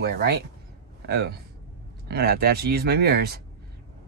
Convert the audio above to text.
Right? Oh, I'm gonna have to actually use my mirrors.